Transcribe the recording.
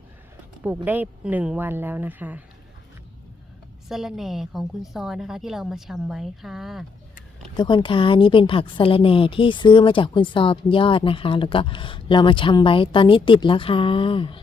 ปลูกได้1วันแล้วนะคะ สะระแหน่ของคุณซอนะคะ ที่เรามาชำไว้ค่ะ ทุกคนคะนี่เป็นผักสะระแหน่ที่ซื้อมาจากคุณซอเป็นยอดนะคะ แล้วก็เรามาชำไว้ตอนนี้ติดแล้วค่ะ